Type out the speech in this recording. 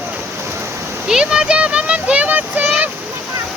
কি মজা, মাম্মাম, ঢেউ আসছে।